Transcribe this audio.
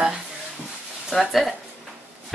So that's it.